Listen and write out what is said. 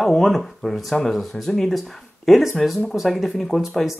ONU, Organização das Nações Unidas, eles mesmos não conseguem definir quantos países.